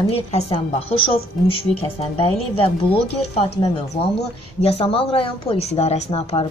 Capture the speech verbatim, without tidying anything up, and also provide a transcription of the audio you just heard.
Həsən Baxışov, Müşfiq Həsənbəyli və bloger Fatimə Mövlamlı Yasamal rayon polis idarəsinə aparıblar.